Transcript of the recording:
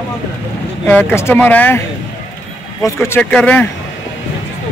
Customer आए, वो उसको चेक कर रहे हैं।